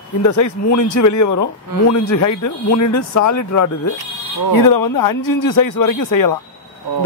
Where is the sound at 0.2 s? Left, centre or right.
Left.